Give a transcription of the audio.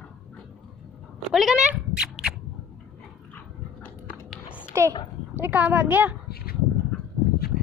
Goldie, come here. Stay. अरे कहाँ भाग गया?